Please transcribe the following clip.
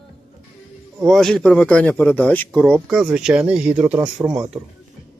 Важіль перемикання передач, коробка, звичайний гідротрансформатор.